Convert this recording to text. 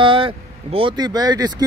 है, बहुत ही बेस्ट इसकी।